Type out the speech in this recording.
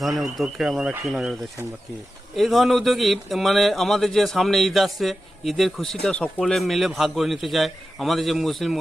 ধরনের উদ্যোগকে আপনারা কি নজর দিচ্ছেন বা কি? এই ধরনের উদ্যোগই মানে আমাদের যে সামনে ঈদ আসছে, ঈদের খুশিটা সকলে মিলে ভাগ করে নিতে চায়। আমাদের যে মুসলিম।